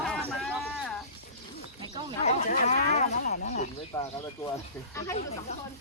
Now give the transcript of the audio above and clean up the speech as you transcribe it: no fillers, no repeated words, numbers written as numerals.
มา ในกล้องไหนกล้อง นั่นแหละนั่นแหละ ไม่ตาครับตะกวน ให้อยู่สองคน